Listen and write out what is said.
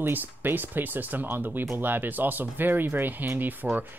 Base plate system on the Weebill Lab is also very, very handy for